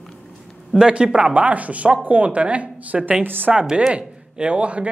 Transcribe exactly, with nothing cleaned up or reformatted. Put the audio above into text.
Daqui para baixo, só conta, né? Você tem que saber é organizar.